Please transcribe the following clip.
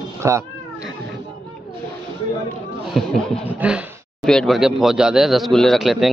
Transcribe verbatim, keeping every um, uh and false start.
खा। पेट भर के बहुत ज़्यादा रसगुल्ले रख लेते हैं।